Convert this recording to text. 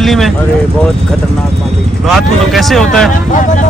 दिल्ली में। अरे बहुत खतरनाक मालिक। रात को तो कैसे होता है?